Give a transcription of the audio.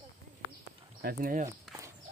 Ayo sini ayo.